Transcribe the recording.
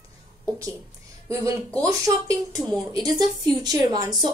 Okay, we will go shopping tomorrow. It is a future one. So